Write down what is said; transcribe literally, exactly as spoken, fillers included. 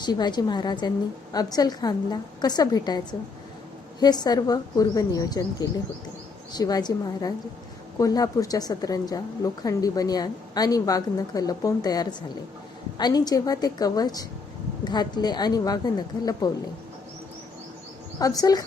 शिवाजी महाराजांनी अफजल खानला कसं भेटायचं हे सर्व पूर्वनियोजन केले होते. शिवाजी महाराज कोल्हापूरच्या सतरंजा, लोखंडी बनियान आणि वाघनखं लपवून तयार झाले आणि जेव्हा ते कवच घातले आणि वाघनखं लपवले. अफजल.